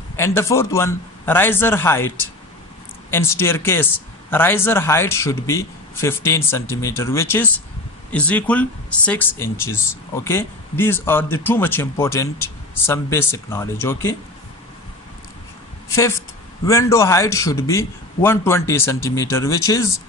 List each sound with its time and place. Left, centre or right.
0.1 s speech: centre
15.9 s speech: centre